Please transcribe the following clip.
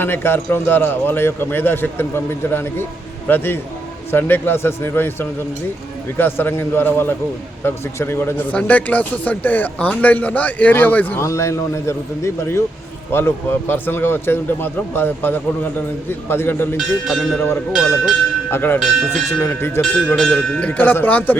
అనే కార్యక్రమం ద్వారా వాళ్ళ యొక్క మేధాశక్తిని పంపించడానికి ప్రతి సండే క్లాసెస్ నిర్వహించడం జరుగుతుంది. వికాస్ తరంగం ద్వారా వాళ్ళకు తగు శిక్షణ ఇవ్వడం జరుగుతుంది. సండే క్లాసెస్ అంటే ఆన్లైన్లోనా, ఏరియా వైజ్? ఆన్లైన్లోనే జరుగుతుంది. మరియు వాళ్ళు పర్సనల్గా వచ్చేది ఉంటే మాత్రం 11 గంటల నుంచి 10 గంటల నుంచి 12:30 వరకు వాళ్ళకు అక్కడ సుశిక్షణైన టీచర్స్ ఇవ్వడం జరుగుతుంది. ఎక్కడ ప్రాంతం?